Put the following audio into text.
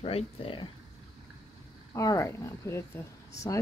Right there. All right, now put it the side.